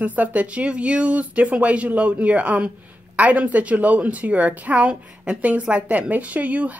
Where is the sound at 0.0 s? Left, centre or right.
Right.